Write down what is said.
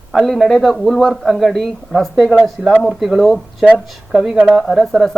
ಅಲ್ಲಿ ನಡೆದ ವೂಲ್ವರ್ತ್ ಅಂಗಡಿ, ರಸ್ತೆಗಳ ಶಿಲಾಮೂರ್ತಿಗಳು, ಚರ್ಚ್, ಕವಿಗಳ, ಅರಸರ.